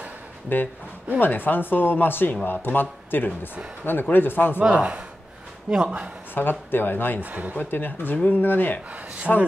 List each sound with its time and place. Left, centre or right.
0.5 s speech: left
4.6 s a man's voice: right
6.3 s speech: left
7.2 s speech: right
7.5 s speech: left
9.3 s speech: centre